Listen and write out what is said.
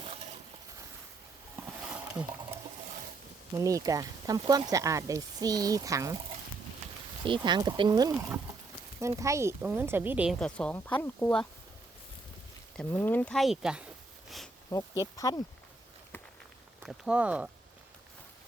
นี่ มื้อนี้ก็ทำความสะอาดได้สี่ถัง สี่ถังก็เป็นเงินไทย เงินสวีเดนก็ 2,000 กว่า ถ้ามันเงินไทยก็ 6-7 พัน ก็พอ